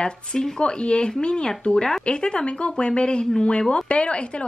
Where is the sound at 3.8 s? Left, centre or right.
Left.